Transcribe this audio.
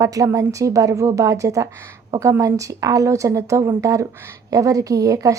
పట్ల మంచి బరువు బాధ్యత, ఒక మంచి ఆలోచనతో ఉంటారు. ఎవరికి ఏ కష్టం.